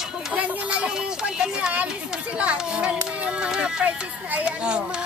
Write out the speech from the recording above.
Tignan nyo na yung kwenta niya, alis na sila. Tignan nyo yung mga prices na, ay ano yung mga.